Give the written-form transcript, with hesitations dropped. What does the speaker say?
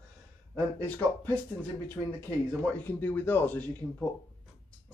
And it's got pistons in between the keys, and what you can do with those is you can put